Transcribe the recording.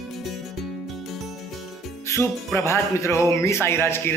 सुप्रभात मित्र हो, मी साईराज.